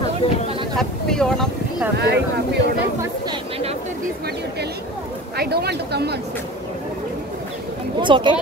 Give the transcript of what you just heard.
Happy Onam. Happy Onam. First time, and after this, what you're telling? I don't want to come also. It's okay.